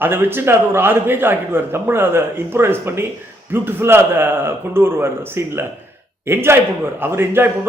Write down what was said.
அதை வச்சுட்டு அதை ஒரு 6 பேஜ் ஆக்கிடுவார். கம்முன்னு அதை இம்ப்ரவைஸ் பண்ணி பியூட்டிஃபுல்லாக அதை கொண்டு வருவார். சீனில் என்ஜாய் பண்ணுவார். அவர் என்ஜாய் பண்ணுவார்.